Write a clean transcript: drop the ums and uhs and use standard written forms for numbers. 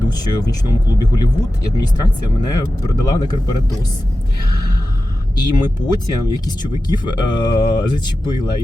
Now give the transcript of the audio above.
Ведучою в нічному клубі "Голівуд", і адміністрація мене продала на корпоратоз. І ми потім якісь чуваків зачепила.